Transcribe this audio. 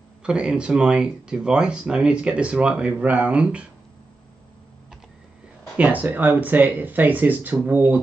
Put it into my device. Now we need to get this the right way round. Yeah, so I would say it faces towards